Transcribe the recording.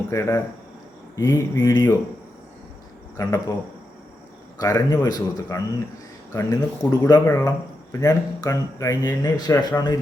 മമ്മൂക്കയുടെ ഈ വീഡിയോ കണ്ടപ്പോൾ കരഞ്ഞു പോയി സുഹൃത്ത്. കണ്ണിന്ന് കുടുകുടാ വെള്ളം. ഇപ്പം ഞാൻ കഴിഞ്ഞതിന് ശേഷമാണ്.